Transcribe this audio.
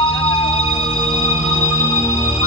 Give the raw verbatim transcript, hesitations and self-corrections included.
(no speech)